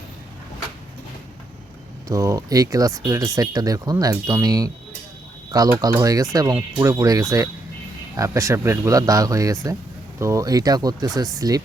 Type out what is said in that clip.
তো এই ক্লাচ প্লেটের সাইডটা দেখুন একদমই কালো কালো হয়ে গেছে এবং পুড়ে পুড়ে গেছে, প্রেশার প্লেটগুলো দাগ হয়ে গেছে। তো এইটা করতেছে স্লিপ।